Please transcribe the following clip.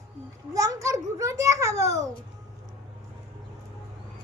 লঙ্কার গুঁড়ো দিয়ে খাবো।